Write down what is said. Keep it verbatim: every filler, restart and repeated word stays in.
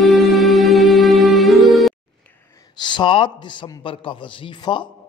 सात दिसंबर का वजीफ़ा।